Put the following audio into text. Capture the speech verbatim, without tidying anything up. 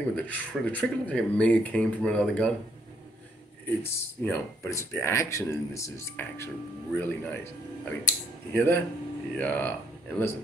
With the, tr the trigger looks like it may have came from another gun. It's, you know, but it's the action in this is actually really nice. I mean, you hear that? Yeah. And listen.